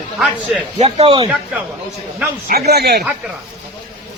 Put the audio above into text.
800. 51. 51, 900. 11 कर. 11.